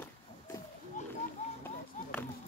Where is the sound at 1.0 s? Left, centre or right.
Left.